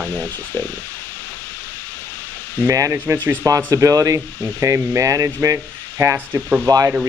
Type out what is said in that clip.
Financial statements. Management's responsibility, okay, management has to provide a